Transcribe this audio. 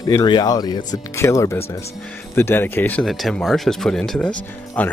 In reality, it's a killer business. The dedication that Tim Marsh has put into this, unheard.